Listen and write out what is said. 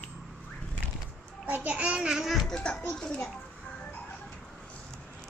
Kejap eh, nak tutup pintu kejap.